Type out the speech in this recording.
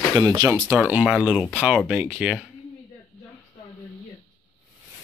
Gonna jump start on my little power bank here. Leave me that jump starter here.